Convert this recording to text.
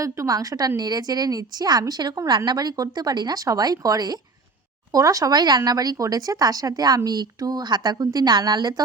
একটু মাংসটা নেড়ে চেড়ে নিচ্ছি। আমি সেরকম রান্নাবাড়ি করতে পারি না, সবাই করে, ওরা সবাই রান্নাবাড়ি করেছে, তার সাথে আমি একটু হাতাখুন্তি না নাড়লে তো।